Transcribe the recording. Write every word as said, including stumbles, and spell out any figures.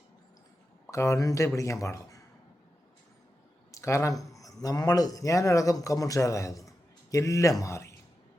കണ്ടുപിടിക്കാൻ പാടാണ്. കാരണം നമ്മൾ, ഞാനടക്കം കമ്മ്യൂണിസ്റ്റുകാരായിരുന്നു, എല്ലാം മാറി.